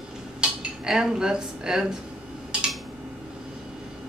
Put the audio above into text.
And let's add.